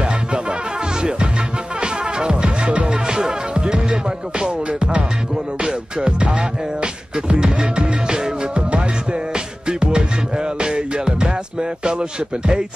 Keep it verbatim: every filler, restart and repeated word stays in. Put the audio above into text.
Out, fella, ship. Uh, so don't trip. Give me the microphone and I'm gonna rip, cause I am Graffiti D J with the mic stand. B-boys from L A yelling Mass Man Fellowship and A.